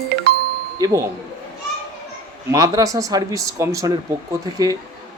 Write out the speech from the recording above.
এবং মাদ্রাসা সার্ভিস কমিশনের পক্ষ থেকে।